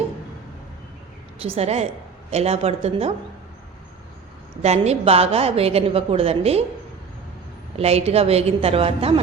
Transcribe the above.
చూసారా ఎలా పడుతుందో? దాన్ని బాగా వేగనివ్వకూడదండి. లైట్గా వేగిన తర్వాత.